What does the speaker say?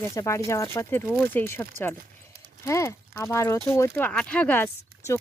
গেছে। বাড়ি যাওয়ার পথে রোজ এইসব চলে। হ্যাঁ, আবার ও তো ওই তো আঠা গাছ। চোখ।